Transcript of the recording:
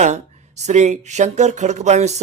Shri Shankar Khadakabhavi.